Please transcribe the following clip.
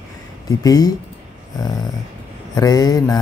ទី2រេណា។